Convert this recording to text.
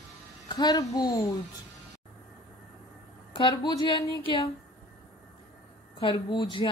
खरबूज। खरबूज यानी क्या? खरबूज।